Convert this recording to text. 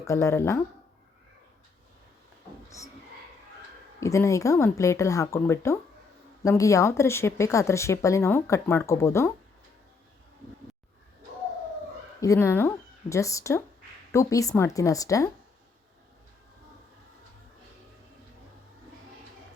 ಕಲರೆಲ್ಲ. ಇದನ್ನು ಈಗ ಒಂದು ಪ್ಲೇಟಲ್ಲಿ ಹಾಕ್ಕೊಂಡ್ಬಿಟ್ಟು ನಮಗೆ ಯಾವ ಥರ ಶೇಪ್ ಬೇಕೋ ಆ ಥರ ಶೇಪಲ್ಲಿ ನಾವು ಕಟ್ ಮಾಡ್ಕೋಬೋದು. ಇದನ್ನು ನಾನು ಜಸ್ಟ್ 2 ಪೀಸ್ ಮಾಡ್ತೀನಿ ಅಷ್ಟೇ.